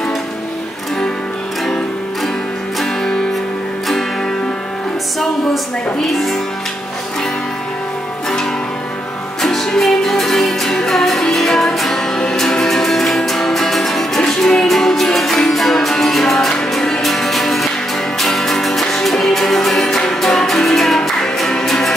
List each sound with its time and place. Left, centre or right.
2.8 s music: centre
6.0 s music: centre
9.7 s music: centre